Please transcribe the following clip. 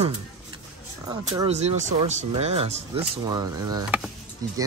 Therizinosaurus mask. This one, and a